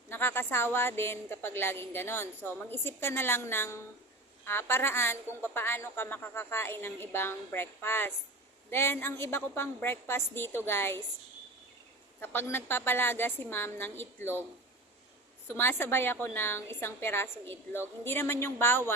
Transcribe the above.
Nakakasawa din kapag laging ganon. So, mag-isip ka na lang ng paraan kung paano ka makakakain ng ibang breakfast. Then, ang iba ko pang breakfast dito guys, kapag nagpapalaga si ma'am ng itlog, sumasabay ako ng isang pirasong itlog. Hindi naman yung bawal.